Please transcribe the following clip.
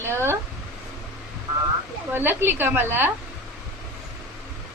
Hello, ओळखली का मला?